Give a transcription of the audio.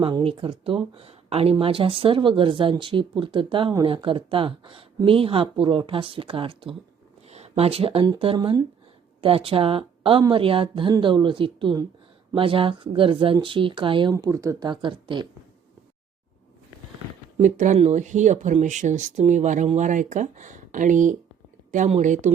मागणी करतो आणि माझ्या सर्व गरजांची पूर्तता होण्याकरता मी हा पुरवठा स्वीकारतो. माझे अंतर्मन त्याच्या अमर्याद धनदौलतीतून माझ्या गरजांची कायम पूर्तता करते. मित्रांनो, ही अफर्मेशन्स तुम्ही वारंवार ऐका आणि त्यामुळे.